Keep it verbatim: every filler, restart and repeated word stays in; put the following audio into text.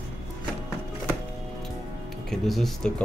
Okay, this is the